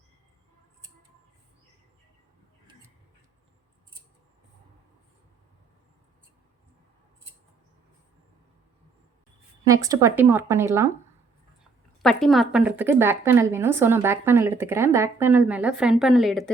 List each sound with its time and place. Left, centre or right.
9.6 s speech: centre
12.0 s speech: centre